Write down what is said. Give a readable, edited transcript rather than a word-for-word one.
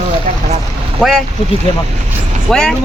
ઓય. શું થયું ખેમા? ઓય.